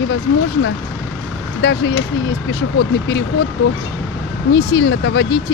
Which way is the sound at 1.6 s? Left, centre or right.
Left.